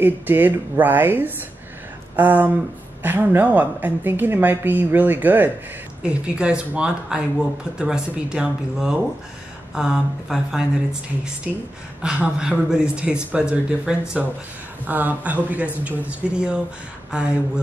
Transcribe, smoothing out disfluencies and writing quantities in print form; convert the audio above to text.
It did rise. I don't know. I'm thinking it might be really good. If you guys want, I will put the recipe down below. If I find that it's tasty. Everybody's taste buds are different. So I hope you guys enjoyed this video. I will.